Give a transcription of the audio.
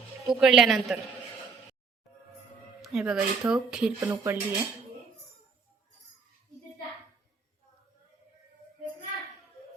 उकडल्यानंतर. हे बघा, इथं खीर पण उकडली आहे.